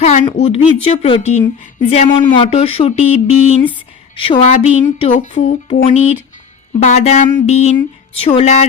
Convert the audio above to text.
খান উদ্ভিজ্জ প্রোটিন, যেমন মটরশুঁটি, beans, soybean, tofu, পনির, বাদাম, বিন, ছোলা।